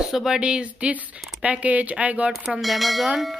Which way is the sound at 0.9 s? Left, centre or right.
Right.